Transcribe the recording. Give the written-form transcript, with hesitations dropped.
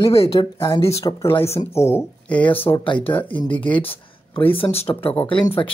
Elevated anti-streptolysin O ASO titer indicates recent streptococcal infection.